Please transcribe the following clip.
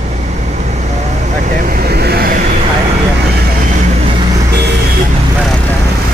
और अटेम्प्ट तो मेरा 85 गया है, 100 में से 85 नंबर आता है।